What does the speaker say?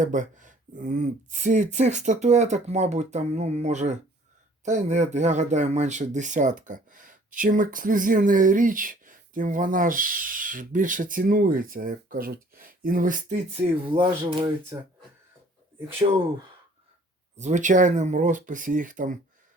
Цих статуеток, мабуть, там, ну, може, та й не, я гадаю, менше десятка. Чим ексклюзивна річ, тим вона ж більше цінується, як кажуть, інвестиції влажуються. Якщо в звичайному розписі їх там.